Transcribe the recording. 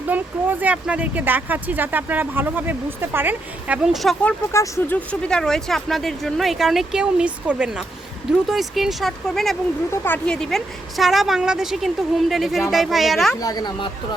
একদম ক্লোজে আপনাদেরকে দেখাচ্ছি যাতে আপনারা ভালোভাবে বুঝতে পারেন এবং সকল প্রকার সুযোগ সুবিধা রয়েছে আপনাদের জন্য, এই কারণে কেউ মিস করবেন না। দ্রুত স্ক্রিনশট করবেন এবং দ্রুত পাঠিয়ে দিবেন। সারা বাংলাদেশে কিন্তু হোম ডেলিভারি দেয় ভাইয়ারা। লাগে না, মাত্র।